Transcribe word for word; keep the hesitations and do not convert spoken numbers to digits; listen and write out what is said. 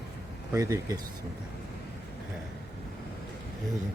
보여드리겠습니다. 예. 예,